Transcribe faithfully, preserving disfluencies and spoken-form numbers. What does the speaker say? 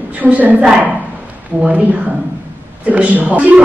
出生在伯利恒。这个时候，希。